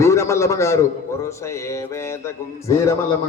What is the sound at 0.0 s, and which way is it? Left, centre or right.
A man's voice, centre.